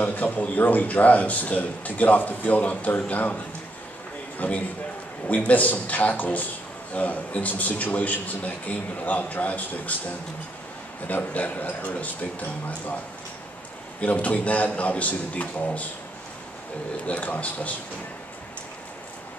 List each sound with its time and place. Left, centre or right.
0.0 s a man's voice: left
4.4 s a man's voice: left
11.1 s a man's voice: left
14.0 s a man's voice: left
17.0 s a man's voice: left